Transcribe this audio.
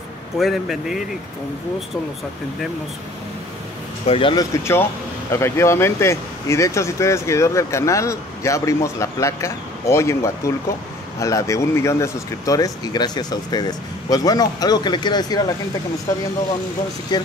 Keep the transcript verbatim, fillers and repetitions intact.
Pueden venir y con gusto los atendemos. Pues ya lo escuchó, efectivamente. Y de hecho, si tú eres seguidor del canal, ya abrimos la placa hoy en Huatulco a la de un millón de suscriptores y gracias a ustedes. Pues bueno, algo que le quiera decir a la gente que nos está viendo, don, don Ezequiel.